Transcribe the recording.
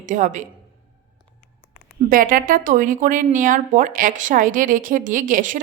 হবে। ব্যাটারটা তৈরি করে নেওয়ার পর এক সাইডে রেখে দিয়ে গ্যাসের